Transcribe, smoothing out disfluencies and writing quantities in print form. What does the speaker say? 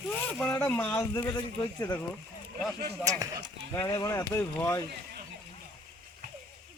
মানে একটা মাছ দেবে তো কি করছে দেখো, মানে এতই ভয়।